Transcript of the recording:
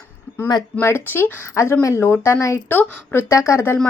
ಮಡಚಿ ಅದ್ರ ಮೇಲೆ ಲೋಟನ ಇಟ್ಟು ವೃತ್ತಾಕಾರದಲ್ಲಿ.